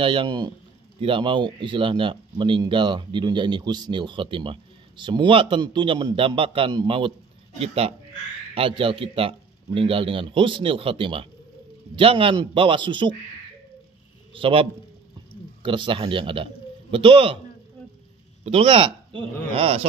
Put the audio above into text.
Yang tidak mau istilahnya meninggal di dunia ini husnil khotimah. Semua tentunya mendambakan maut kita, ajal kita meninggal dengan husnil khotimah. Jangan bawa susuk sebab keresahan yang ada. Betul? Betul nggak? Nah,